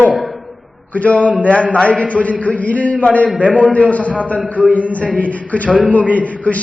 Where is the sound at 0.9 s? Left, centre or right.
Left.